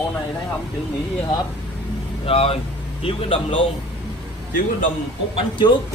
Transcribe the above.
Này thấy không, chữ nghĩa gì hết. Rồi chiếu cái đùm luôn, chiếu cái đùm cút bánh trước.